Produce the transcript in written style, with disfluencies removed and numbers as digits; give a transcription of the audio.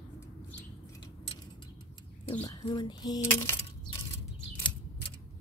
หื้อมันแห้ง